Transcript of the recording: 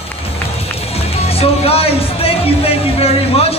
So guys, thank you very much.